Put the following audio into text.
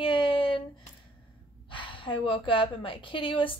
I woke up and my kitty was